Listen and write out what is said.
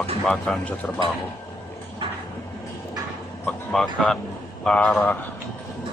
Bakbakan sa trabaho. Bakbakan para.